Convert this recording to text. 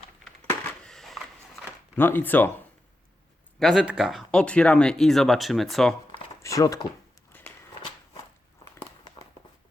No i co? Gazetka. Otwieramy i zobaczymy, co w środku.